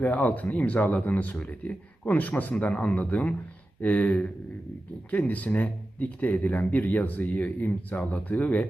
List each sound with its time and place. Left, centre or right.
0.0 s speech: left